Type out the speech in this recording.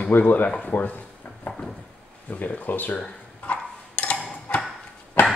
Wiggle it back and forth, you'll get it closer.